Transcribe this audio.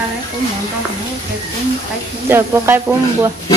Chờ cô cái bún bùa.